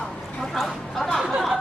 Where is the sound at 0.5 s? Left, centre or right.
Centre.